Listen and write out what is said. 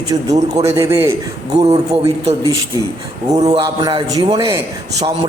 কিছু দূর করে দেবে গুরুর পবিত্র দৃষ্টি। গুরু আপনার জীবনে সমৃদ্ধ।